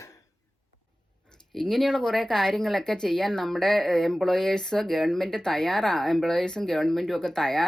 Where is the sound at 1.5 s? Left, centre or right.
Centre.